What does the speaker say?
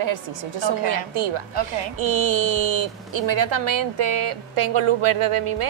Ejercicio. Yo soy muy activa. Y inmediatamente tengo luz verde de mi